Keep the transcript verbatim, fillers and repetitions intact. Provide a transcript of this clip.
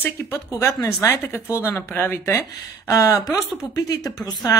Всеки път, когато не знаете какво да направите, а, просто попитайте пространството.